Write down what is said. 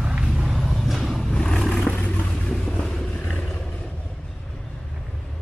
(no speech)